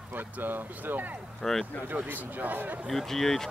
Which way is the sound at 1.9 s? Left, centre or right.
Right.